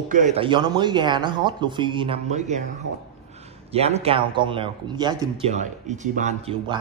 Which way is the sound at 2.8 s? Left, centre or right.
Right.